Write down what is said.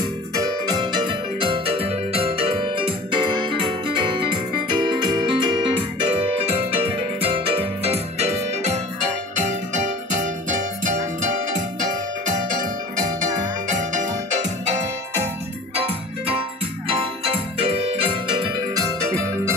(no speech)